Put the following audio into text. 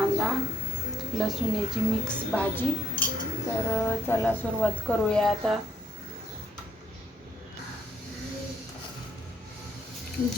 कांदा लसूण याची मिक्स भाजी. तर चला सुरुवात करूया आता.